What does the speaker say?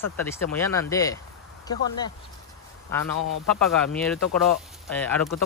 さったりしても嫌なんで、基本ね、パパが見えるところ、歩くと。